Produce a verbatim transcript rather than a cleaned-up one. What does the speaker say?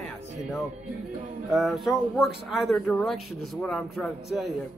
You know. Uh, so it works either direction is what I'm trying to tell you.